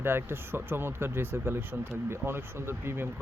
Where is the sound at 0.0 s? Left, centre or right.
Right.